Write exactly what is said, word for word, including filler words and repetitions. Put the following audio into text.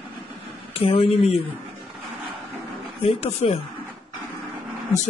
Quem é o inimigo? Eita ferro. Não sei.